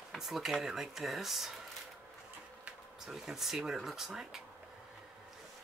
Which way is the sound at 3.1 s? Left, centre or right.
Centre.